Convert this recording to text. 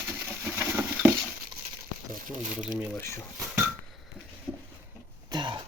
Так, ну зрозуміло, що. Так.